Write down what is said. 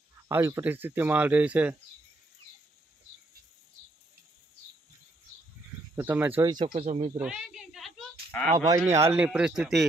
આવી પરિસ્થિતિમાં હાલ રહી છે. તો તમે જોઈ શકો છો મિત્રો, આ ભાઈની હાલની પરિસ્થિતિ.